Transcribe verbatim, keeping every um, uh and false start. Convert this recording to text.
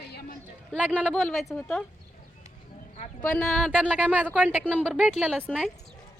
लग्नाला बोलवायचं होतं, पण अं, त्यांना काय माझा कॉन्टॅक्ट नंबर भेटलेलाच नाही.